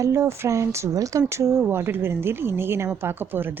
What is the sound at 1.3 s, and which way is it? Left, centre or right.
A woman's voice, right.